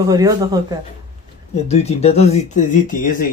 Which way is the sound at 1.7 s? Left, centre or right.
Left.